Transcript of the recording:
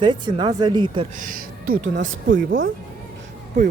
Це ціна за літр. Тут у нас пиво.